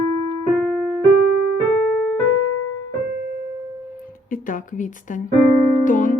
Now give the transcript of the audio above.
І так, відстань. Тон.